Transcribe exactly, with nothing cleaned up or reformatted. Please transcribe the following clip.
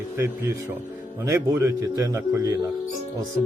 Йти пішо. Вони будуть йти на колінах.